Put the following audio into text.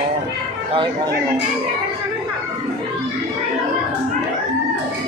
Bakit ano?